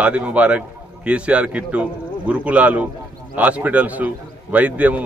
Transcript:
Shaadi Mubarak, KCR kit, గురుకులాలు, hospitals, వైద్యము.